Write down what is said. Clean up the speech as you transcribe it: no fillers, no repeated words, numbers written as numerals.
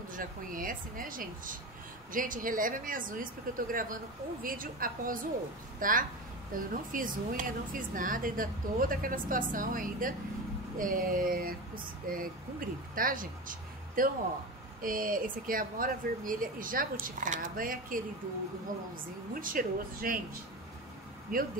Já conhece, né, gente? Gente, releve minhas unhas porque eu tô gravando um vídeo após o outro, tá? Então, eu não fiz unha, não fiz nada, ainda toda aquela situação ainda com gripe, tá, gente? Então, ó, esse aqui é Amora Vermelha e Jabuticaba, é aquele do rolãozinho, muito cheiroso, gente. Meu Deus.